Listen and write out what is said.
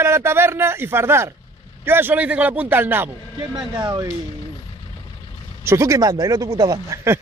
A la taberna y fardar. Yo eso lo hice con la punta al nabo. ¿Quién manda hoy? Suzuki manda y no tu puta banda.